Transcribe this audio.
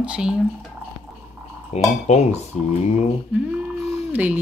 Um pãozinho. Delícia.